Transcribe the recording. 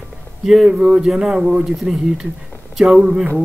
ये वो जो है ना वो जितनी हीट जाउल में हो।